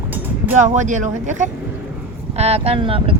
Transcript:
જો આ હોજેલો હોય દેખાય, આ કાનમાં આપણે.